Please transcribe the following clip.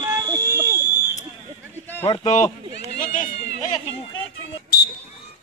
Cuarto.